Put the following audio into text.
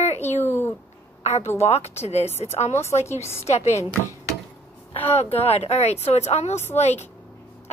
You are blocked to this. It's almost like you step in. Oh God. All right. So it's almost like